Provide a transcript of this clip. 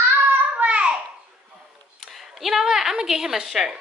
You know what? I'm going to get him a shirt.